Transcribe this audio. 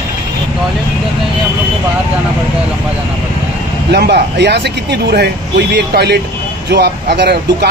Toilet इधर नहीं है, हम लोग को बाहर जाना पड़ता है, लंबा जाना पड़ता है। लंबा यहाँ से कितनी दूर है कोई भी एक टॉयलेट जो आप अगर दुकान?